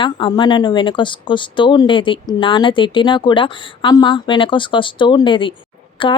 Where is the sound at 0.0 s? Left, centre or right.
Centre.